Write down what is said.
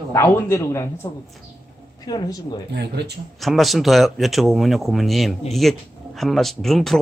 나온 대로 그냥 해서 표현을 해준 거예요. 네, 그렇죠. 한 말씀 더 여쭤보면요, 고모님. 이게 한 말씀 무슨 프로?